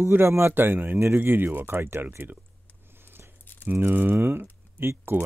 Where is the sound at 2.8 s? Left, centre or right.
Right.